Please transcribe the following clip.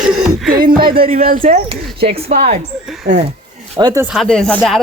তুহিন ভাই ধরি ফেলছে, সে এক্সপার্ট। হ্যাঁ, ওই তো ছাদে ছাদে।